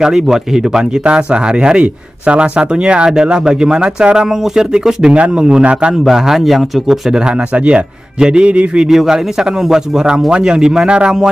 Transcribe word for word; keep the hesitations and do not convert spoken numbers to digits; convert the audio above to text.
Sekali buat kehidupan kita sehari-hari. Salah satunya adalah bagaimana cara mengusir tikus dengan menggunakan bahan yang cukup sederhana saja. Jadi di video kali ini saya akan membuat sebuah ramuan yang dimana ramuan